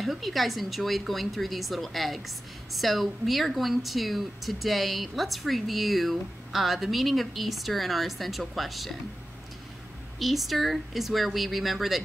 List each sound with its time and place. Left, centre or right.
0.0 s speech: centre
10.1 s speech: centre